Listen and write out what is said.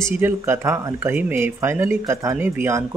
Serial कथा अनकही में फाइनली कथा ने वियान को।